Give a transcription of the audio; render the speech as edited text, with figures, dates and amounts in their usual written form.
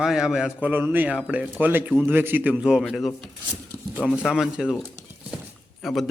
હા, આ ભાઈ આજ ખોલવાનું નહીં, આપણે ખોલે ઊંધું એક સીધું એમ જોવા માટે. તો આમાં સામાન છે, તો આ બધા.